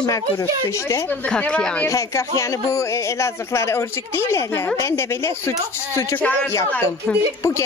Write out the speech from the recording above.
Kurusu işte. Kak yani. He, kak yani bu Elazığlılar orcuk değiller ya. Ben de böyle sucuk yaptım. Bu.